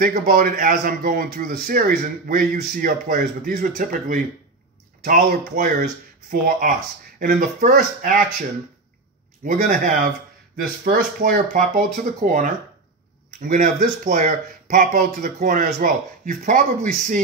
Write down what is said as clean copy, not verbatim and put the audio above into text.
Think about it as I'm going through the series and where you see your players. But these were typically taller players for us. And in the first action, we're going to have this first player pop out to the corner. I'm going to have this player pop out to the corner as well. You've probably seen